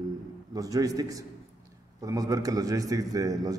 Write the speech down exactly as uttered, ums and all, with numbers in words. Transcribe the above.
Los joysticks. Podemos ver que los joysticks de los